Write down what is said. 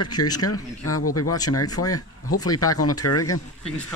Q School. We'll be watching out for you. Hopefully back on a tour again. Fingers crossed.